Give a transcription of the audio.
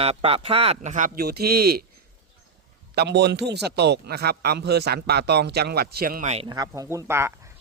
ประพาสนะครับอยู่ที่ ตำบลทุ่งสะโตกนะครับอำเภอสันป่าตองจังหวัดเชียงใหม่นะครับของคุณประ